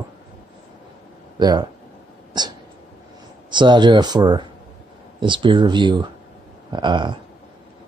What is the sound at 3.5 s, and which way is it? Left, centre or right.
Speech, centre.